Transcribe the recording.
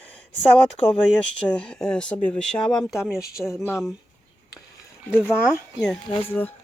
Sałatkowe jeszcze sobie wysiałam. Tam jeszcze mam dwa, nie, raz, dwa.